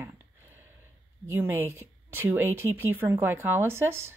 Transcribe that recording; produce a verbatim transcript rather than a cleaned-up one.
You make two A T P from glycolysis.